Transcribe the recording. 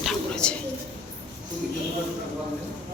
ঠাকুর আছে।